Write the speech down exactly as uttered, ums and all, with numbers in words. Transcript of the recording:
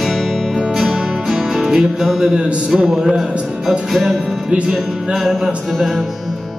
Ibland är det svårast att själv bli sin närmaste vän.